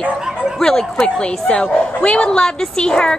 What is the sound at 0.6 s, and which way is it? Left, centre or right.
A woman's voice, centre.